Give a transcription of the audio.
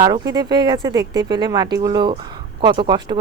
আরও খিদে পেয়ে গেছে, দেখতে পেলে মাটিগুলো কত কষ্ট।